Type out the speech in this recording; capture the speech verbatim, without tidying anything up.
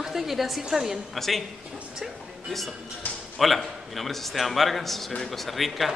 Usted quiere, así está bien. ¿Así? Sí. Listo. Hola, mi nombre es Esteban Vargas, soy de Costa Rica.